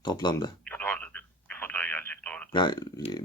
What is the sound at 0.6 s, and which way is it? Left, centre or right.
Telephone, centre.